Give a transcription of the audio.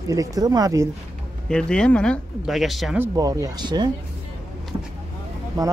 Elektromobil. Bu yerda ham mana bagajchamiz bor, yaxshi. Mana.